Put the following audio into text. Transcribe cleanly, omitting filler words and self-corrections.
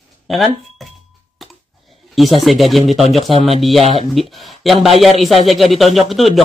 Ya kan? Isa Zega yang ditonjok sama dia, yang bayar Isa Zega ditonjok itu.